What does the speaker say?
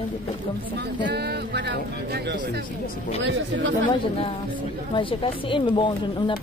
Des bêtes comme ça. Mais moi, j'ai cassé, mais bon, on n'a